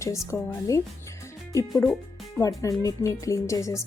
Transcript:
చేసుకోవాలి. ఇప్పుడు వాటిని అన్నిటినీ క్లీన్ చేసేసుకొని.